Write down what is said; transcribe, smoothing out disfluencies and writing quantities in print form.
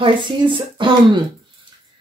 Pisces.